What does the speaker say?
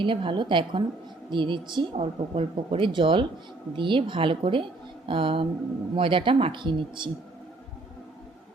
নিলে ভালো। তা এখন দিয়ে দিচ্ছি অল্প অল্প করে জল দিয়ে ভালো করে ময়দাটা মাখিয়ে নিচ্ছি।